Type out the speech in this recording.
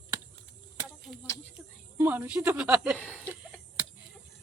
মানুষই তো খায়। মানুষই তো খায়।